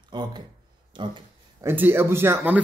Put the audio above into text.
Okay. Nti abusua maame.